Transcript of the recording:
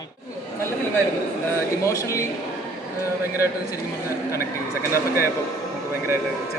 നല്ല ഫിലിമായിരുന്നു. ഇമോഷണലി ഭയങ്കരമായിട്ട് ശരിക്കും പറഞ്ഞാൽ കണക്ട് ചെയ്തു. സെക്കൻഡ് ഹാഫ് ഒക്കെ ആയപ്പോൾ നമുക്ക് ഭയങ്കരമായിട്ട്.